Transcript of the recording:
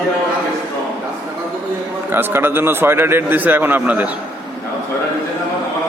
গাছ কাটার জন্য 6টা ডেট দিছে এখন আপনাদের।